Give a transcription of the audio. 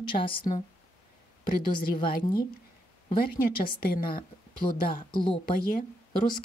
Одночасно. При дозріванні верхня частина плода лопає,